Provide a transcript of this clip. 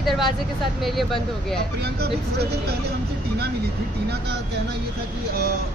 दरवाजे के साथ मेरे लिए बंद हो गया है। प्रियंका, अभी थोड़ी देर पहले हमसे टीना मिली थी। टीना का कहना ये था कि।